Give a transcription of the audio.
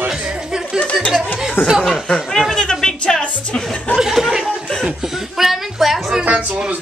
Whenever there's a big test. When I'm in class. Put a pencil in his